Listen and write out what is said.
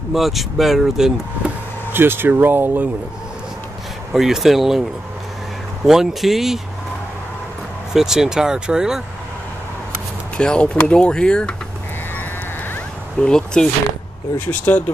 much better than just your raw aluminum or your thin aluminum. One key fits the entire trailer. Okay, I'll open the door here. We'll look through here. There's your stud.